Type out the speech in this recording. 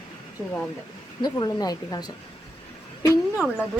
ചുരിദാറിന്റെ. ഇത് full nightie collection. പിന്നെ ഉള്ളത്.